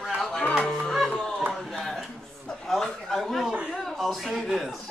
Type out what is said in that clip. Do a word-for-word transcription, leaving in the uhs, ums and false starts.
I'll, I will, I'll say this.